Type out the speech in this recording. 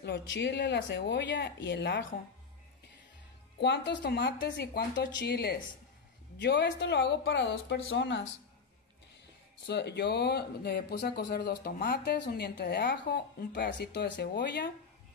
Los chiles, la cebolla y el ajo. ¿Cuántos tomates y cuántos chiles? Yo esto lo hago para dos personas. Yo le puse a cocer dos tomates, un diente de ajo, un pedacito de cebolla.